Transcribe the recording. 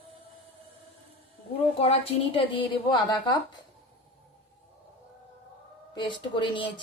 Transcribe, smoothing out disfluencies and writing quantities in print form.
গুঁড়ো করা চিনিটা দিয়ে দেবো আধা কাপ, পেস্ট করে নিয়েছি।